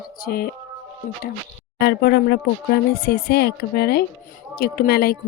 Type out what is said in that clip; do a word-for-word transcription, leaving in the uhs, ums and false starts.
যে এটা। তারপর আমরা প্রোগ্রামের শেষে একেবারে একটু মেলায়।